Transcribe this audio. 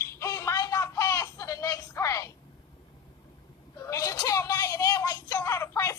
He might not pass to the next grade. Did you tell Naya that? Why you telling her to pray?